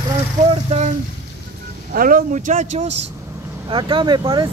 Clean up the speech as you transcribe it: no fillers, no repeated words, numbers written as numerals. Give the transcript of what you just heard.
Transportan a los muchachos. Acá me parece.